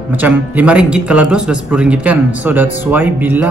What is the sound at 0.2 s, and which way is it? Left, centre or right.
Speech, centre.